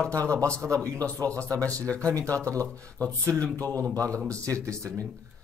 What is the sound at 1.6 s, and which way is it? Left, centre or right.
Speech, left.